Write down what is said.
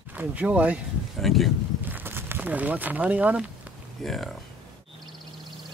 Enjoy. Thank you. Here, do you want some honey on them? Yeah.